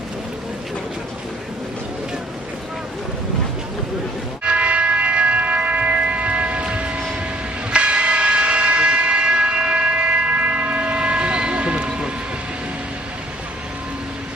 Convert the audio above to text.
(no speech)